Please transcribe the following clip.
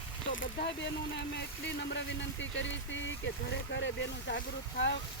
તો બધા બહેનોને અમે એટલી નમ્ર વિનંતી કરી છે કે ઘરે ઘરે બહેનો જાગૃત થાવ.